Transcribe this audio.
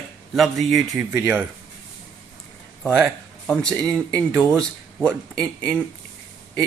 Love the YouTube video. Right, I'm sitting indoors. What in?